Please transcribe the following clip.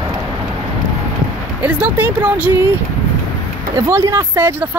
Eles não têm para onde ir. Eu vou ali na sede da